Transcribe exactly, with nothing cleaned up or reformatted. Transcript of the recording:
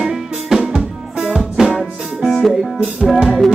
Sometimes to escape the fray.